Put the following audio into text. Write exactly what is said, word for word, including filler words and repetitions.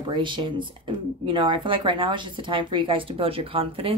Vibrations. You know, I feel like right now is just a time for you guys to build your confidence.